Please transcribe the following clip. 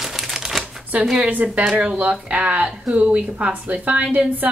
So here is a better look at who we could possibly find inside.